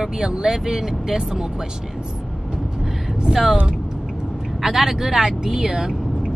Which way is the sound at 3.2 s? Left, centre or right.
Centre.